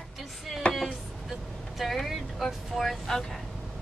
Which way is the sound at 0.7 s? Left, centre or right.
Left.